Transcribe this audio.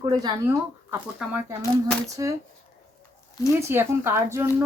করে জানিও কাপড়টা আমার কেমন হয়েছে। নিয়েছি এখন কার জন্য।